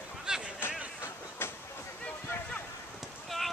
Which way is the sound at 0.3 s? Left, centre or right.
Centre.